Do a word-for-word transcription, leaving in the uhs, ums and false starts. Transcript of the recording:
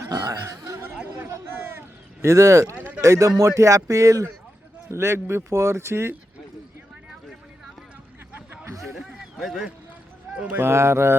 इथं एकदम मोठी अपील लेग बिफोरची. फार.